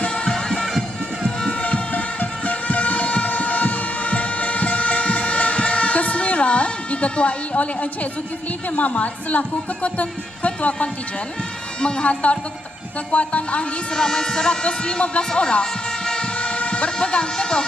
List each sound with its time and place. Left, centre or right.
0.1 s music: left
1.6 s music: left
8.7 s speech: left
11.8 s speech: left
12.0 s speech: left
13.9 s speech: left
15.3 s music: left
16.2 s vehicle: left
17.3 s speech: left